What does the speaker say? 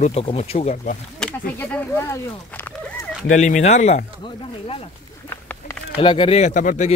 Bruto como Sugar, va. Esta sí que está arreglada, viejo. ¿De eliminarla? No, es de arreglarla. Es la que riega esta parte aquí.